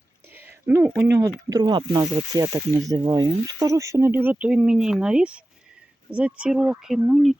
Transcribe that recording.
Ну, у нього друга б назва, це я так називаю. Ну, скажу, що не дуже то він мені і наріс за ці роки, ну.